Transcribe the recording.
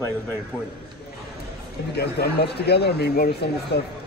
Like it was very important. Have you guys done much together? I mean, what are some of the stuff?